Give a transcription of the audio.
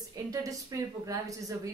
Interdisciplinary program, which is a very